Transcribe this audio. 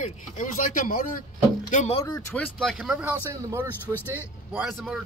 It was like the motor twist. Like, remember how I was saying the motor's twisted? Why is the motor